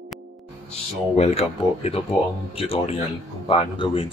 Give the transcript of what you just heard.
So welcome po. Ito po ang tutorial kung paano gawin.